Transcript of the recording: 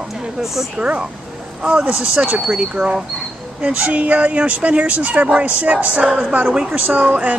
You're a good girl. Oh, this is such a pretty girl. And she, you know, she's been here since February 6th, so it's about a week or so. And